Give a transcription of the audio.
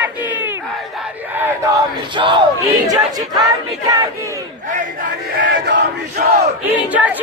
حیدری اعدام می‌شد، اینجا چی کار می‌کردی؟ حیدری اعدام می‌شد، اینجا.